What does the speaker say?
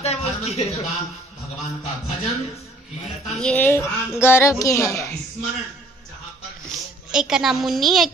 भगवान का भजन, ये गौरव के हैं। एक का नाम मुन्नी, एक।